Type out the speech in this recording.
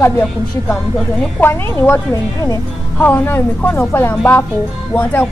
Kabla ya kumshika mtoto. Ni kwa nini watu wengine hawanawi mikono pale ambapo wanataka?